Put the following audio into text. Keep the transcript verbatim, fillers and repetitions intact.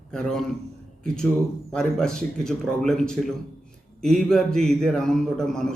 কারণ কিছু পারিপার্শ্বিক কিছু প্রবলেম ছিল। এইবার যে ঈদের আনন্দটা মানুষ।